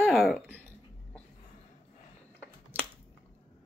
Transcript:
Up.